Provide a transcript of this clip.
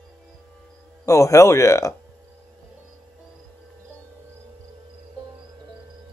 Oh, hell yeah.